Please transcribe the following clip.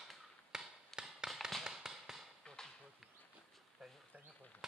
Estou aqui, estou aqui. Tenho coisa.